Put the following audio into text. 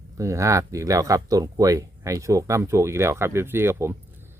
นี่ฮะอีกแล้วครับต้นกล้วยให้โชคนำโชคอีกแล้วครับ FC ครับผม